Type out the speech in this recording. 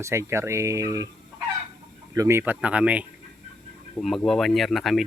Sidecar eh lumipat na kami. Magwa 1 year na kami.